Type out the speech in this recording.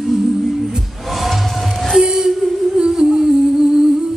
You.